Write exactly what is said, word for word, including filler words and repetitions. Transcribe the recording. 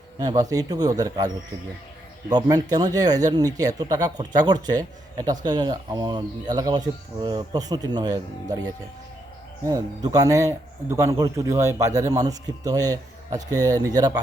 হ্যাঁ, বাস এইটুকুই ওদের কাজ হচ্ছে গিয়ে। গভর্নমেন্ট কেন যে এদের নিচে এত টাকা খরচা করছে, এটা আজকে আমার এলাকাবাসীর প্রশ্নচিহ্ন হয়ে দাঁড়িয়েছে। হ্যাঁ, দোকানে দোকানঘর চুরি হয়, বাজারে মানুষ ক্ষিপ্ত হয়ে আজকে নিজেরা।